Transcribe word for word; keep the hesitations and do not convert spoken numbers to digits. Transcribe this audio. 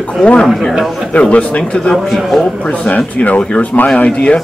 Decorum here. They're listening to the people present, you know, here's my idea.